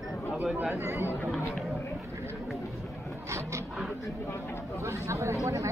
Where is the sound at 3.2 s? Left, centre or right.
Right.